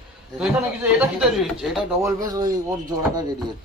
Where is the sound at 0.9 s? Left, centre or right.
Centre.